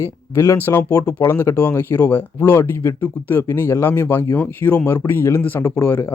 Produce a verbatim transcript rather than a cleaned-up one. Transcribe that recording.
Villains எல்லாம் போட்டு பொளந்து கட்டுவாங்க ஹீரோவை. அவ்வளோ அடி, வெட்டு, குத்து அப்படின்னு எல்லாமே வாங்கியும் ஹீரோ மறுபடியும் எழுந்து சண்டை போடுவார்.